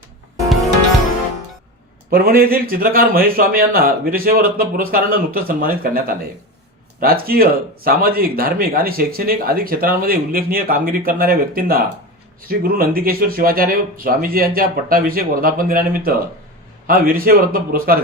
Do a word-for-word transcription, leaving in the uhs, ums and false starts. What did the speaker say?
परभणी येथील चित्रकार महेश स्वामी यांना वीरशैव रत्न पुरस्कारानं नुकतंच सन्मानित करण्यात आले. राजकीय, सामाजिक, धार्मिक आणि शैक्षणिक आदी क्षेत्रांमध्ये उल्लेखनीय कामगिरी करणाऱ्या व्यक्तींना श्री गुरु नंदिकेश्वर शिवाचार्य स्वामीजी यांच्या पट्टाभिषेक वर्धापन दिनानिमित्त हा वीरशैव रत्न पुरस्कार.